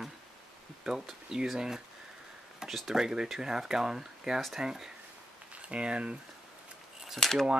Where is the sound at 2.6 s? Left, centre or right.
Centre.